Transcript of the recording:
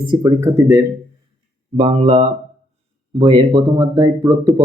পরীক্ষার্থীদের বাংলা বইয়ের প্রথম অধ্যায় প্রত্যুপ।